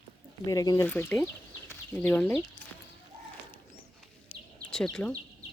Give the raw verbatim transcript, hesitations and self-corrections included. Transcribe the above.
బీర గింజలు పెట్టి. ఇదిగోండి చెట్లు.